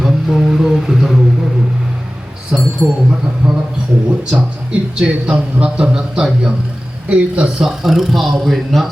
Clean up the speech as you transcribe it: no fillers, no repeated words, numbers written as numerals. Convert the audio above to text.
Dhammo lokuttaro varo, saṅgho maggaphalaṭṭho ca, iccetaṃ ratanattayaṃ, etassa ānubhāvena.